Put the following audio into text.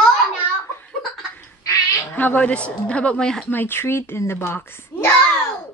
How about this? How about my treat in the box? No.